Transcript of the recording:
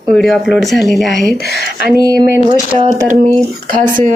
Video upload झालेले आहेत. आणि मेन गोष्ट तर मी खास.